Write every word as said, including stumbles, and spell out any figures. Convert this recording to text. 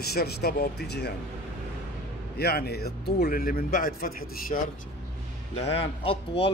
الشرج تبعه بتيجي هان، يعني الطول اللي من بعد فتحة الشرج لهان أطول.